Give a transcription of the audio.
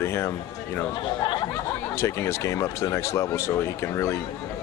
To him, taking his game up to the next level so he can really